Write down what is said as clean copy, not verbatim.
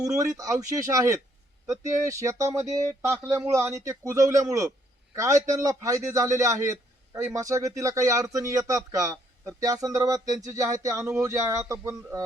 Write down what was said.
उर्वरित अवशेष आहेत तर ते शेतामध्ये टाकल्यामुळं आणि ते कुजवल्यामुळं काय त्यांना फायदे झालेले आहेत, काही मशागतीला काही अडचणी येतात का, तर त्या संदर्भात त्यांचे जे आहे ते अनुभव जे आहे आता आपण.